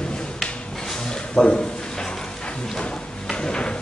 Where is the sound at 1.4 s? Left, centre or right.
Left.